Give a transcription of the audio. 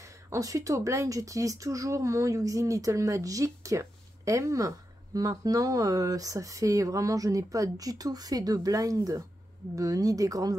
Ensuite au blind, j'utilise toujours mon Yuxin Little Magic M. Maintenant, ça fait vraiment, je n'ai pas du tout fait de blind, ni des grandes.